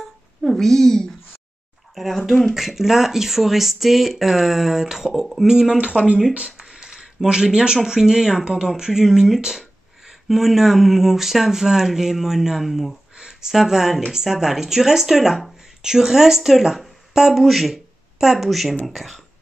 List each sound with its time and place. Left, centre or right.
0.6 s speech: centre
2.5 s speech: centre
5.5 s speech: centre
5.8 s speech: right
6.5 s a sound: centre
7.2 s speech: centre